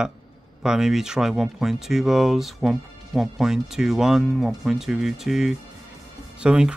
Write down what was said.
By maybe try 1.2 volts, 1.21, 1.22. So